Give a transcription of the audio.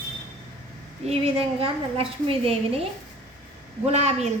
ఈ విధంగా లక్ష్మీదేవిని గులాబీలు.